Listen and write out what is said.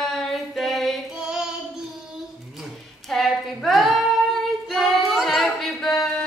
Birthday. Happy birthday, happy birthday.